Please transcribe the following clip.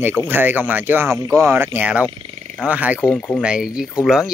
Này cũng thuê không mà chứ không có đất nhà đâu. Đó, hai khuôn, khuôn này với khuôn lớn.